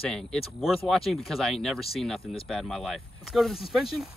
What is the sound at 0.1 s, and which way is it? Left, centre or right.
Speech, centre.